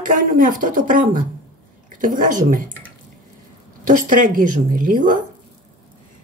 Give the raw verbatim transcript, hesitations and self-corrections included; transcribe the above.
Κάνουμε αυτό το πράγμα και το βγάζουμε. Το στραγγίζουμε λίγο.